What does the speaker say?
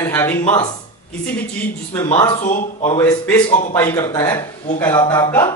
And having mass. किसी भी चीज जिसमें मास हो और वो स्पेस ऑक्यूपाई करता है वो कहलाता है आपका।